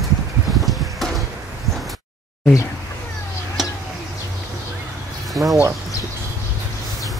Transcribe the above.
Smawa.